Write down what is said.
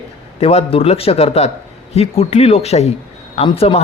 तेव्हा दुर्लक्ष करतात. ही कुठली लोकशाही? आमचं.